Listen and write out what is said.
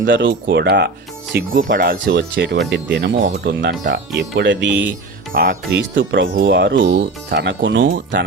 కూడా సిగ్గుపడాల్సి వచ్చేటువంటి దినము ఒకటి ఉందంట. ఎప్పుడది? ఆ క్రీస్తు ప్రభువారు తనకును తన